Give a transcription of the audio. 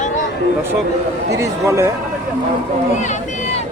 দর্শক, 30 বলে।